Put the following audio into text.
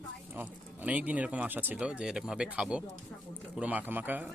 অনেক দিন এরকম আশা ছিল যে এরকমভাবে খাবো, পুরো মাখা মাখা।